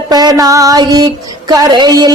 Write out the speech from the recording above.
கரையில்.